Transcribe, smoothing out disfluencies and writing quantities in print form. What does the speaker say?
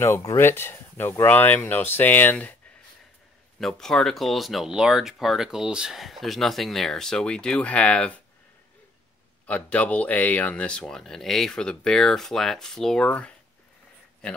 No grit, no grime, no sand, no particles, no large particles. There's nothing there. So we do have a double A on this one. An A for the bare flat floor, and